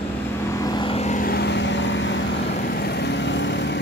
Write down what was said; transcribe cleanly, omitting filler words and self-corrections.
(no speech)